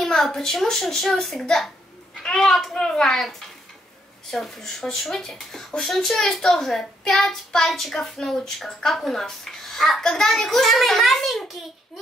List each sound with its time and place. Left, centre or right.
0.0 s a child's voice: centre